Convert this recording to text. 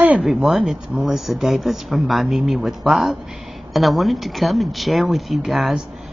Hi everyone, it's Melissa Davis from By Mimi with Love, and I wanted to come and share with you guys